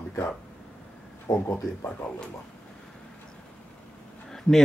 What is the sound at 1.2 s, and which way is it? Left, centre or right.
Speech, left.